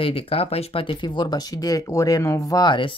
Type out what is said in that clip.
De cap, aici poate fi vorba și de o renovare.